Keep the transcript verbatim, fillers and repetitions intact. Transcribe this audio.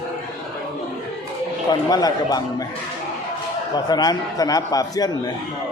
ก่อนมาลาดกระบังไหม ว่าสนามสนามปราบเซียนไหม